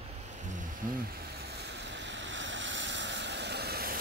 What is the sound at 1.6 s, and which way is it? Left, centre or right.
Waves, right.